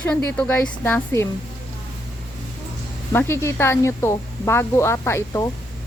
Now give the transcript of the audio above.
Dito guys, Nasim. Makikita nyo to. Bago ata ito.